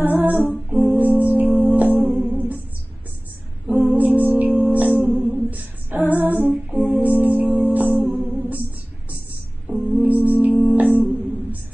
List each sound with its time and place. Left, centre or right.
0.0 s music: right
3.8 s music: right
5.3 s female singing: right
6.7 s music: right
9.8 s music: right